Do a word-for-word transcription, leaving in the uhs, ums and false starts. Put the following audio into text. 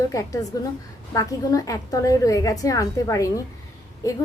ক্যাকটাসগুলো, বাকিগুলো একতলায় রয়ে গেছে, আনতে পারিনি। এগুলো।